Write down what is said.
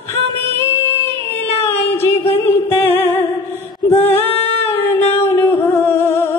हामीलाई जीवन्त बनाउनु हो।